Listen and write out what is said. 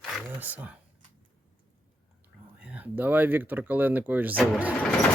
Колесо. Друге. Давай, Віктор Каленикович, заводь.